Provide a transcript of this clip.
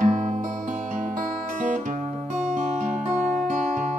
(no speech)